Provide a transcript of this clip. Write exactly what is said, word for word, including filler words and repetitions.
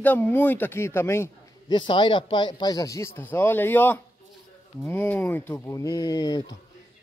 Muito aqui também dessa área paisagista. Olha aí, ó. Muito bonito.